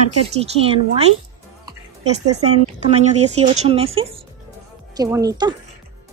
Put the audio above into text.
Marca DKNY. Este es en tamaño 18 meses. Qué bonito.